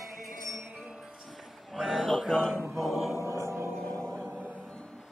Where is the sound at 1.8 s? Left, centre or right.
Centre.